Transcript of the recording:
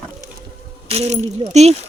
ఒరే రెండు ఇడ్లు. తీ.